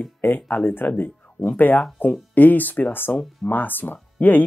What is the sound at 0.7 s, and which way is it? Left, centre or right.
Speech, left.